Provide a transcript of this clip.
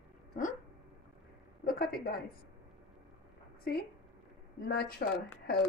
Look at it, guys. See? Natural, healthy.